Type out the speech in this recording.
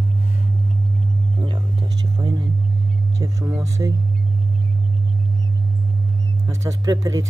Ia uitați ce fain e, ce frumos e. Asta sunt prepelițe.